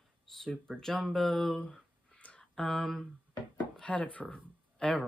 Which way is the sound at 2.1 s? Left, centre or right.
Left.